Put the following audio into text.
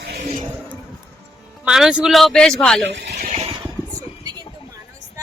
মানুষগুলো বেশ ভালো। সত্যি কিন্তু। মানুষরা।